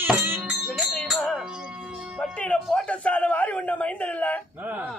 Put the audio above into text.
என்ன தெரியுமா? வட்டியில போட்ட சாதம் வாரி உண்ண மைந்தன் இல்ல.